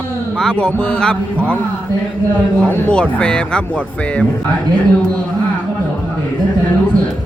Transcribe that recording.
มาโบกมือครับของหมวดเฟรมครับหมวดเฟรม เดี๋ยวดูเบอร์5ก็โดดมาเดี๋ยวจะรู้สึก